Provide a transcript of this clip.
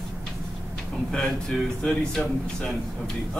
Compared to 37% of the